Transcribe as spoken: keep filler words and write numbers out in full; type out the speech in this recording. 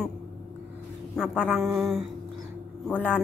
Na parang wala.